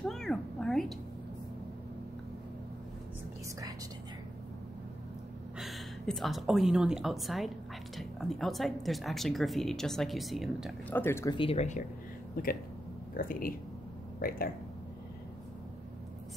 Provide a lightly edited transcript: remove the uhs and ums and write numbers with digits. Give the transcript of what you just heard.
Tomorrow, all right? Somebody scratched in there. It's awesome. Oh, you know, on the outside, I have to tell you, on the outside, there's actually graffiti, just like you see in the dark. Oh, there's graffiti right here. Look at graffiti right there.